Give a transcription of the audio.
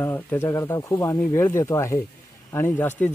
त्याच्याकरता खूप आम्ही वेळ देतो आहे आणि जास्तीत.